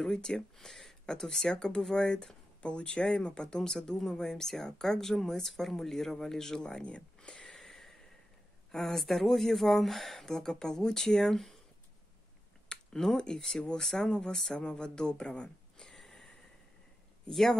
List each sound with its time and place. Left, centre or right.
0.0 s speech: centre
7.6 s a sound: centre
8.7 s speech: centre
12.6 s speech: centre
17.3 s speech: centre